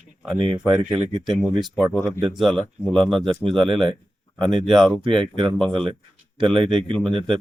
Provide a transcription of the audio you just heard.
आणि फायर केले की ते मुली स्पॉटवरच डेथ झाला, मुलांना जखमी झालेला आहे. आणि जे आरोपी आहे किरण बंगाले, त्यालाही देखील म्हणजे ते.